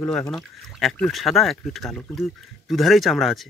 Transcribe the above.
এগুলো এখনো এক পিঠ সাদা এক পিঠ কালো, কিন্তু দুধারেই চামড়া আছে।